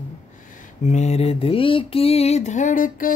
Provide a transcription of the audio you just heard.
मेरे दिल की धड़कन।